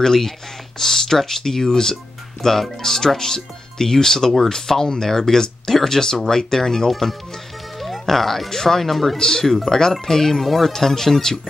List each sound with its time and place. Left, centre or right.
0.0 s speech: centre
6.9 s speech: centre
7.8 s music: centre
8.5 s speech: centre